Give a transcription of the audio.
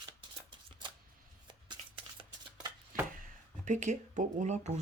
Peki bu Oğlak Burcu.